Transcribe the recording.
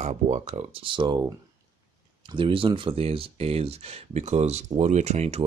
Ab workouts. So the reason for this is because what we're trying to